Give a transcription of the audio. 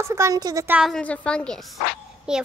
Also got into the thousands of fungus. We have